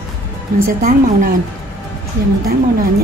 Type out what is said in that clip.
Mình sẽ tán màu nền. Giờ mình tán màu nền nha.